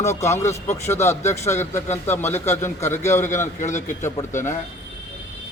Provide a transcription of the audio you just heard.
ನಾನು ಕಾಂಗ್ರೆಸ್ ಪಕ್ಷದ ಅಧ್ಯಕ್ಷ ಆಗಿರ್ತಕ್ಕಂಥ ಮಲ್ಲಿಕಾರ್ಜುನ್ ಖರ್ಗೆ ಅವರಿಗೆ ನಾನು ಕೇಳೋದಕ್ಕೆ ಇಚ್ಛೆಪಡ್ತೇನೆ.